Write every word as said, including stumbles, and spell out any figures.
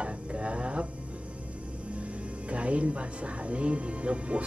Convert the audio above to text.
Cakap kain basah ni direbus.